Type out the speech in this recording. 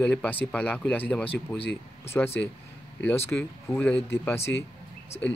Allez passer par là que l'accident va se poser. Soit c'est lorsque vous allez dépasser.